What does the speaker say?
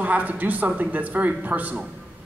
Have to do something that's very personal.